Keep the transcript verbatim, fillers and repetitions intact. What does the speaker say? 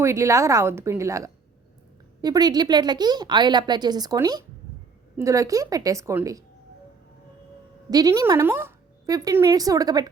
ఇడ్లీలాగా రావద్దు, పిండిలాగా. ఇప్పుడు ఇడ్లీ ప్లేట్లకి ఆయిల్ అప్లై చేసేసుకొని ఇందులోకి పెట్టేసుకోండి. దీనిని మనము ఫిఫ్టీన్ మినిట్స్ ఉడకబెట్టు.